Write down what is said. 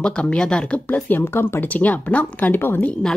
கம்மியாக தான் இருக்குது. Plus M Com படிச்சிங்க அப்படின்னா கண்டிப்பாக வந்து